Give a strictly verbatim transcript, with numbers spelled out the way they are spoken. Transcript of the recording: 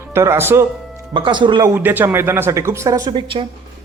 तर असं बकासूरला उद्याच्या मैदानासाठी खूप साऱ्या शुभेच्छा.